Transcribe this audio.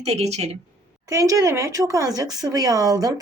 Geçelim. Tencereme çok azıcık sıvı yağ aldım.